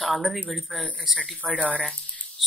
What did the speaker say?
Already verify certified आ रहा है।